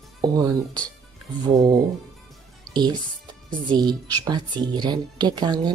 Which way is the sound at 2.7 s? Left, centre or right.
Centre.